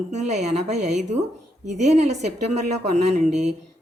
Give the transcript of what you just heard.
1985 ఇదే నెల సెప్టెంబర్లో కొన్నానండి.